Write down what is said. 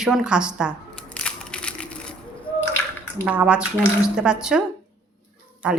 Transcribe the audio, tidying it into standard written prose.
ভীষণ খাস্তা। তোমরা আওয়াজ শুনে বুঝতে পারছো। তাহলে।